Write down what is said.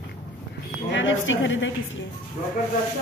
Lipstick खरीदा किस लिए?